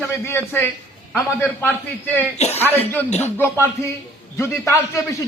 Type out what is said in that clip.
হিসেবে দিয়েছে। আমাদের প্রার্থীর চেয়ে আরেকজন যোগ্য প্রার্থী যদি তার চেয়ে বেশি।